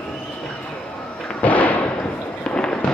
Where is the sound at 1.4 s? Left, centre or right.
Left.